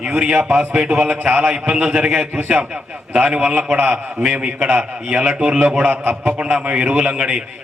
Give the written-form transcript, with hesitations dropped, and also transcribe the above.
Urea phosphate వల్ల చాలా ఇబ్బందులు జరిగాయి, చూసాం. దానివల్ల కూడా మేము ఇక్కడ ఈ ఎల్లటూరులో కూడా తప్పకుండా మేము ఎరువులంగడి